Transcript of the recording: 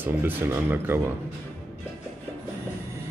So ein bisschen undercover.